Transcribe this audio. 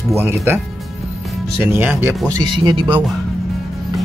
Buang kita Xenia, dia posisinya di bawah.